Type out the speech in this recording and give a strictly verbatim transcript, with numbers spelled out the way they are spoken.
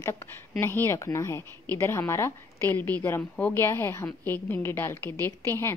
तक नहीं रखना है। इधर हमारा तेल भी गर्म हो गया है। हम एक भिंडी डाल के देखते हैं।